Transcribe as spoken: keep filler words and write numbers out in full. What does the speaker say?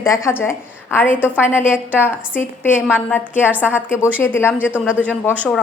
দেখা যায়। আর এই তো ফাইনালি একটা সিট পেয়ে মান্নাতকে আর সাহাদকে বসিয়ে দিলাম যে তোমরা দুজন বসো, ওরা।